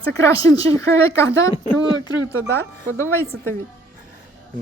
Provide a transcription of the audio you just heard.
Це краще, ніж хом'яка, да? Круто, да? Подобається тобі?